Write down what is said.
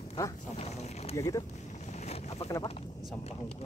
Hah? Sampah. Ya gitu. Apa kenapa? Sampah.